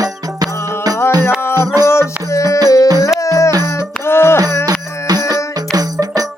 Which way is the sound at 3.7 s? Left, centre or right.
Left.